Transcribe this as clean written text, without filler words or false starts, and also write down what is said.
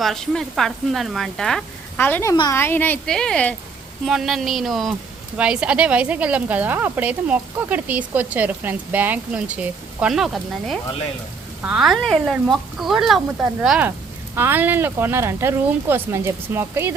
వర్షం అయితే పడుతుందనమాట. అలానే మా ఆయన అయితే మొన్న నేను వైజాగ్ వెళ్ళాం కదా, అప్పుడైతే మొక్క ఒకటి తీసుకొచ్చారు ఫ్రెండ్స్ బ్యాంక్ నుంచి. కొన్నావు కదా నాని? ఆన్లైన్లో మొక్క కూడా అమ్ముతాను రా. ఆన్లైన్లో కొన్నారంట రూమ్ కోసం అని చెప్పేసి మొక్క. ఇది.